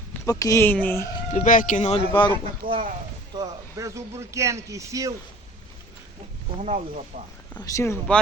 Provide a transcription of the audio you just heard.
Спокійний, любе кіно, люба робота. Тако, то без обрукенки сів, погнав його пан. Всім.